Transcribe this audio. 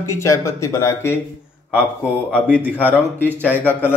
की चाय पत्ती बना के आपको अभी दिखा रहा हूँ कि इस चाय का कलर।